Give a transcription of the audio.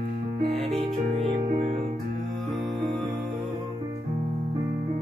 Any dream will do.